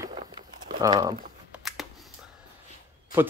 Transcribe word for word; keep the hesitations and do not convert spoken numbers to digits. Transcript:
Um, put